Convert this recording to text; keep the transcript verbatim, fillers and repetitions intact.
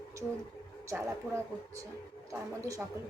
চোখ জ্বালা পোড়া করছে। তার মধ্যে সকালে।